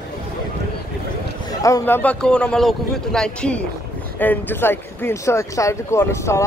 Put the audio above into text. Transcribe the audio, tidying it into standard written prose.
I remember going on my local route, the 19, and just like being so excited to go on the Star.